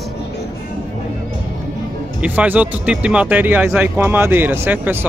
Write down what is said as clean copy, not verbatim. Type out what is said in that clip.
E faz outro tipo de materiais aí com a madeira, certo, pessoal?